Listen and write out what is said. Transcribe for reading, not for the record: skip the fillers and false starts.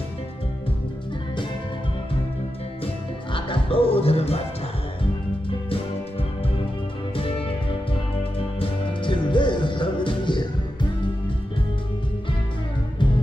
I got more than a lifetime to live loving you.